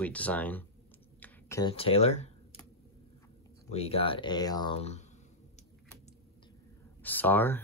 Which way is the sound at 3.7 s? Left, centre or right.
Left.